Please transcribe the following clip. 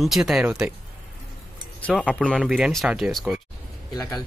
మంచిగా తయారవుతాయి. సో అప్పుడు మనం బిర్యానీ స్టార్ట్ చేసుకోవచ్చు. ఇలా కలిపి.